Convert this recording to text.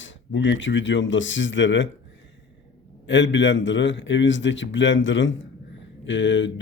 Bugünkü videomda sizlere el blender'ı, evinizdeki blender'ın